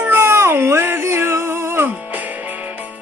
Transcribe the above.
Wrong with you?